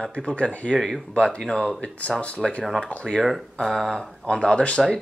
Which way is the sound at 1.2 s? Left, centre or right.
Left.